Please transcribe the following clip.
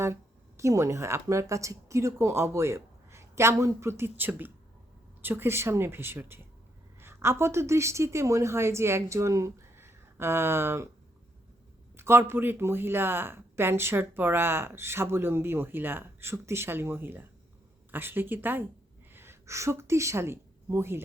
কি মনে হয়? আপনার কাছে কীরকম অবয়ব, কেমন প্রতিচ্ছবি চোখের সামনে ভেসে ওঠে? আপাত দৃষ্টিতে মনে হয় যে একজন কর্পোরেট মহিলা, প্যান্ট শার্ট পরা স্বাবলম্বী মহিলা, শক্তিশালী মহিলা। আসলে কি তাই? শক্তিশালী মহিলা।